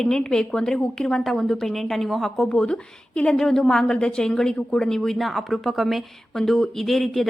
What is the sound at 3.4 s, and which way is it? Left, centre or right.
A woman's voice, centre.